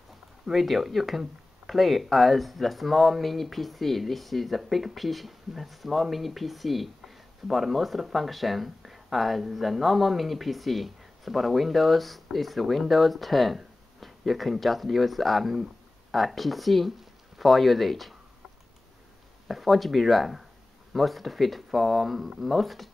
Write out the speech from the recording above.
Video you can play as the small mini PC. This is a big PC, small mini PC. Support most function as the normal mini PC. Support Windows is Windows 10. You can just use a PC for usage. A 4 GB RAM, most fit for most.